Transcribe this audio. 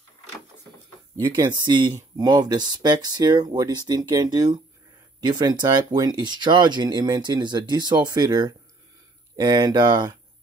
You can see more of the specs here, what this thing can do. Different type. When it's charging, it maintains a desulfator, and